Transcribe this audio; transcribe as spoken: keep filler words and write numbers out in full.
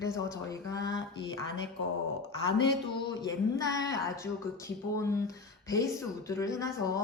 그래서 저희가 이 안에 거 안에도 옛날 아주 그 기본 베이스 우드를 해놔서.